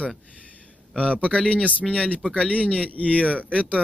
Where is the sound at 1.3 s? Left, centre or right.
Left.